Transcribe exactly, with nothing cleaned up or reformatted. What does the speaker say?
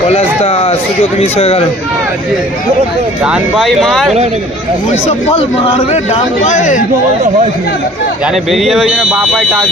পলাশ দা, সুযোগ মিস হয়ে গেল। ডান পাই মার। ওইসব বল মারবে ডান পায়ে। জানে বেরিয়ে যাবে, ওই জন্য বাঁ পায়ে টাচ।